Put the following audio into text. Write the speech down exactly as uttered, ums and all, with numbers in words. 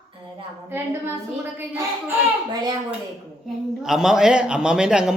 അന്നേരം അമ്മ രണ്ടു മാസം കൂടെ കഴിഞ്ഞാൽ സ്കൂളിൽ വെളിയാങ്കോടേക്ക് പോകും. അമ്മ ഏ അമ്മാമ്മേന്റെ.